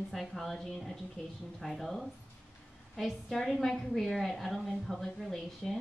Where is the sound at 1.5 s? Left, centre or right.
Centre.